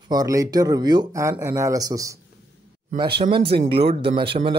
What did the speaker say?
for later review and analysis. Measurements include the measurement